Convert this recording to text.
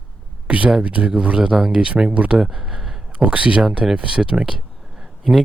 Güzel bir duygu buradan geçmek, burada oksijen teneffüs etmek. Yine.